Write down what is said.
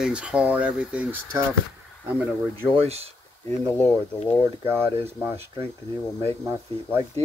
Everything's hard, everything's tough. I'm going to rejoice in the Lord. The Lord God is my strength, and he will make my feet like deer.